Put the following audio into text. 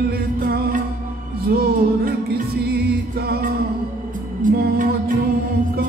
चलता जोर किसी का, मौजों का।